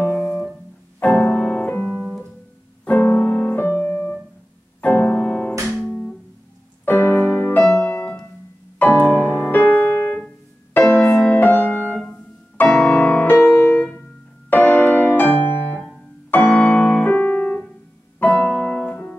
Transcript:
(no speech)